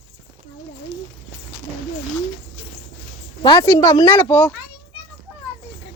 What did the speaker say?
வா சிம்பா, முன்னால் போ.